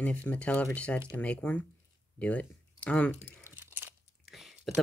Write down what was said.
And if Mattel ever decides to make one, do it. But the